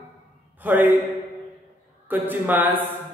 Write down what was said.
फळे, कच्ची मांस.